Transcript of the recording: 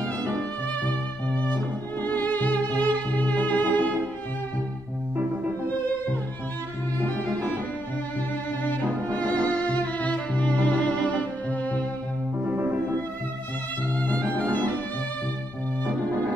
(no speech)